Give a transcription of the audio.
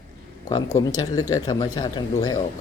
ความคมชัดลึกและธรรมชาติต้องดูให้ออก